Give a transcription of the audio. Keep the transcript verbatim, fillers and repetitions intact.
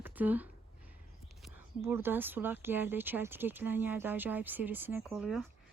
Burada sulak yerde, çeltik ekilen yerde acayip sivrisinek oluyor.